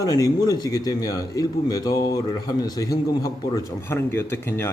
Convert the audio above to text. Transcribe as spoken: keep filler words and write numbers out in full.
원이 무너지게 되면 일부 매도를 하면서 현금 확보를 좀 하는 게 어떻겠냐.